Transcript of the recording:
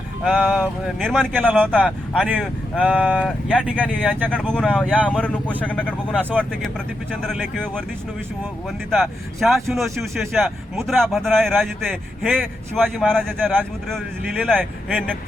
निर्माण केलेला होता. आणि या ठिकाणी यांच्याकडे बघून, या अमरण उपोषणाकडे बघून असं वाटतं की प्रतिपचंद्र लेखे वर्धिष्णु विश्व वंदिता शहा शुनो शिवशेषा मुद्रा भद्राय राजते, हे शिवाजी महाराजाच्या राजमुद्रेवर लिहिलेलं आहे. हे नक्की.